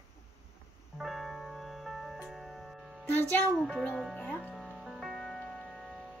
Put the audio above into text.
다시 한번 불러볼게요.